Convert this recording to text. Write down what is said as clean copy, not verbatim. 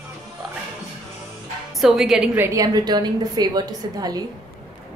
Bye. So we're getting ready. I'm returning the favor to Siddhali.